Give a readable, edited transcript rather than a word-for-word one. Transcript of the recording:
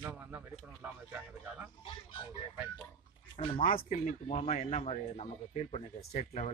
இன்னும் விழிப்புணர்வு இல்லாமல் இருக்காங்கிறதுக்காக தான் அவங்களுக்கு ஃபைன் போடுறோம். அந்த மாஸ் கிளினிக் மூலமாக என்ன மாதிரி நமக்கு ஃபீல் பண்ணிருக்க ஸ்டேட் லெவல்?